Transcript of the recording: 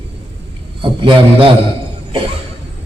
आपले आमदार.